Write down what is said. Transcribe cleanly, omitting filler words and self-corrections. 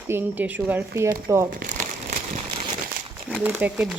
তিনটে sugar free আর টক, 2 packet.